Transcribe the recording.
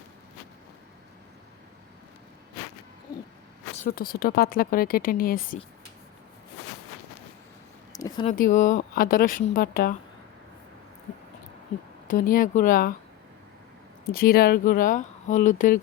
ছোটো ছোটো পাতলা করে কেটে নিয়েছি। এখানে দিব আদা রসুন বাটা, ধনিয়া গুঁড়া, জিরার গুঁড়া, হলুদের।